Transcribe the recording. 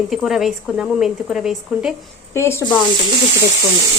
మెంతికూర వేసుకుందాము. మెంతికూర వేసుకుంటే టేస్ట్ బాగుంటుంది, గుర్తుపెట్టుకోండి.